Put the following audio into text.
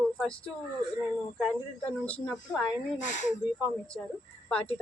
First నేను క్యాండిడేట్గా నుంచున్నప్పుడు ఆయనే నాకు బీఫామ్ ఇచ్చారు పార్టీ.